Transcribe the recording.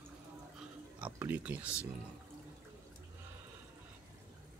Aplica em cima.